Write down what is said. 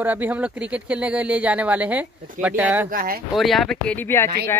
और अभी हम लोग क्रिकेट खेलने के लिए जाने वाले हैं, तो बट आ चुका है। और यहाँ पे केडी भी आ चुका है।